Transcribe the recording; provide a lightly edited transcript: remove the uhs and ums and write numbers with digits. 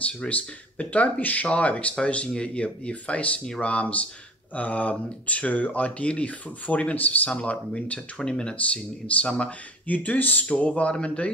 Risk. But don't be shy of exposing your face and your arms to ideally 40 minutes of sunlight in winter, 20 minutes in summer. You do store vitamin D.